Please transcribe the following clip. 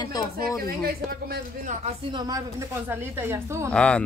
O sea, que venga y se va a comer pepino así normal, pepino con salita y ya estuvo, ¿no? Ah,